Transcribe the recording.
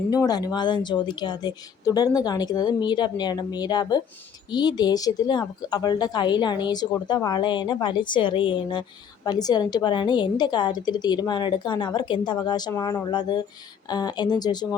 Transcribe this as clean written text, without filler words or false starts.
എന്നോട് അനുവാദം ചോദിക്കാതെ. തുടർന്ന് കാണിക്കുന്നത് മീരാബിനെയാണ്. മീരാബ് ഈ ദേഷ്യത്തിൽ അവളുടെ കയ്യിൽ അണിയിച്ച് കൊടുത്ത വളേനെ വലിച്ചെറിയാണ്. വലിച്ചെറിഞ്ഞിട്ട് പറയാണ്, എന്റെ കാര്യത്തിൽ തീരുമാനമെടുക്കാൻ അവർക്ക് എന്ത് അവകാശമാണുള്ളത് എന്നും ചോദിച്ചു.